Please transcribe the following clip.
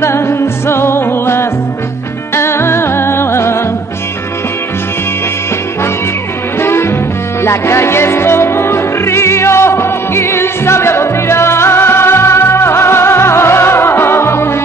Tan solas. Ah. La calle es como un río, quién sabe a dónde irá.